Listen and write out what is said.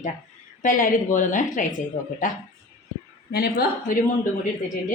അപ്പോൾ എല്ലാവരും ഇതുപോലെ ഒന്ന് ട്രൈ ചെയ്ത് നോക്കട്ടോ. ഞാനിപ്പോൾ ഒരു മുണ്ടും കൂടി എടുത്തിട്ടുണ്ട്.